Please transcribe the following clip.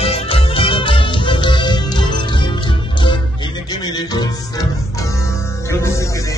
Dime que me dejes, yo no sé qué.